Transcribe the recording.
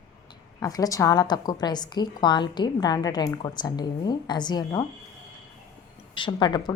అసలు చాలా తక్కువ ప్రైస్కి quality branded rain coats అండి ఇవి. అజియోలో వర్షం పడ్డప్పుడు.